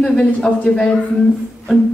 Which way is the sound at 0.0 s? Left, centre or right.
Centre.